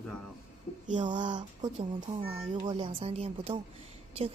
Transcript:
有啊，不怎么痛了。如果两三天不动，就。